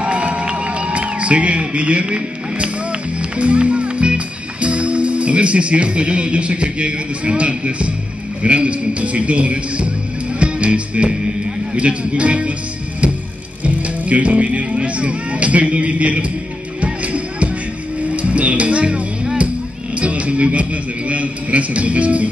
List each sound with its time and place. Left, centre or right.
0.0 s music: right
8.4 s speech: right
13.8 s speech: right
16.8 s music: right
18.0 s a man's voice: right